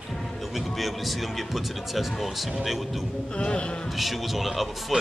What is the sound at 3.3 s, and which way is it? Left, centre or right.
Speech, left.